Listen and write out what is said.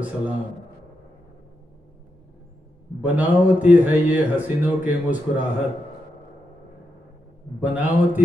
सलाम। बनावटी है ये हसीनों के मुस्कुराहट, बनावटी।